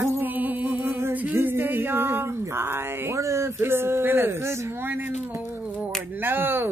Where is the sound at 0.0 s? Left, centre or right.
Right.